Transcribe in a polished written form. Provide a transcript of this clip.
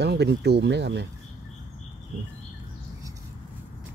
กำลังเป็นจูมเลยครับเนี่ย